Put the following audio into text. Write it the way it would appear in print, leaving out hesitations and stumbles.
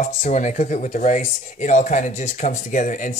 So when I cook it with the rice, it all kind of just comes together and